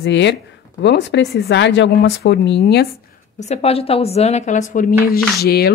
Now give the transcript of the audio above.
Vamos precisar de algumas forminhas. Você pode estar usando aquelas forminhas de gelo.